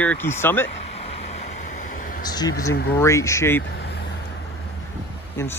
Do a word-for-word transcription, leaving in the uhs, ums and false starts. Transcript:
Cherokee Summit. This Jeep is in great shape.